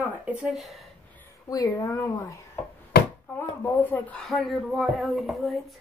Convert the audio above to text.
It's like weird. I don't know why. I want both like 100 watt LED lights.